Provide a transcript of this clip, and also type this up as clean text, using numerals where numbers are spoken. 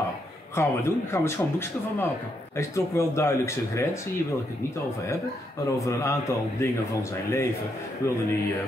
Gaan we doen, gaan we een schoon boekje van maken. Hij trok wel duidelijk zijn grenzen, hier wil ik het niet over hebben. Maar over een aantal dingen van zijn leven wilde hij.